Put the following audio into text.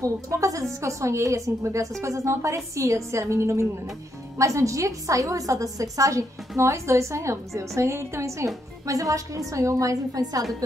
Poucas vezes que eu sonhei, assim, com o bebê, essas coisas, não aparecia se era menino ou menina, né? Mas no dia que saiu o resultado da sexagem, nós dois sonhamos. Eu sonhei, ele também sonhou. Mas eu acho que a gente sonhou mais influenciado.